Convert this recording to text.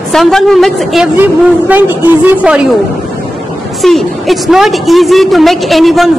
Someone who makes every movement easy for you. See, it's not easy to make anyone